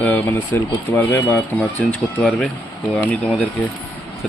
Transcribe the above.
মানে সেল করতে পারবে বা তোমরা চেঞ্জ করতে পারবে। তো আমি তোমাদেরকে।